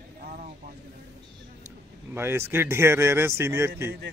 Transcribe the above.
आ रहा हूँ 5 मिनट। भाई इसकी ढेर है सीनियर की।